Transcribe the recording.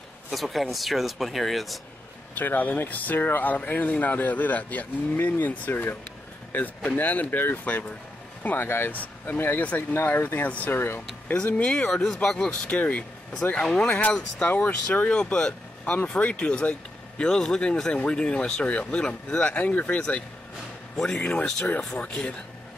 That's what kind of cereal this one here is. Check it out. They make cereal out of anything nowadays. Look at that. They got Minion cereal. It's banana berry flavor. Come on, guys. I mean, I guess like now everything has cereal. Is it me or does this box look scary? It's like I want to have Star Wars cereal, but I'm afraid to. It's like Yoda's looking at me saying, "What are you doing to my cereal?" Look at him. He's that angry face like, "What are you eating my cereal for, kid?"